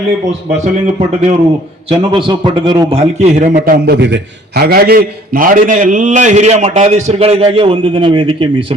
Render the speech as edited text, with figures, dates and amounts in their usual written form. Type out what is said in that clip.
ಬಸವಲಿಂಗ ಪಟ್ಟದೇವರು, ಚನ್ನಬಸವ ಪಟ್ಟದೇವರು, ಭಾಲ್ಕಿ ಹಿರೇಮಠ ಎಂಬುದಿದೆ. ಹಾಗಾಗಿ ನಾಡಿನ ಎಲ್ಲ ಹಿರಿಯ ಮಠಾಧೀಶರುಗಳಿಗಾಗಿ ಒಂದು ದಿನ ವೇದಿಕೆ ಮೀಸಲು.